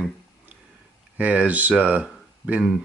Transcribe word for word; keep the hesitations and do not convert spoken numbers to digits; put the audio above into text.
Has uh, been.